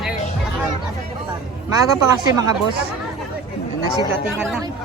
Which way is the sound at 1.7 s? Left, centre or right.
Centre.